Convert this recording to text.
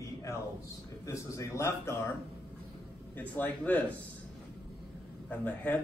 L's. If this is a left arm, it's like this. And the head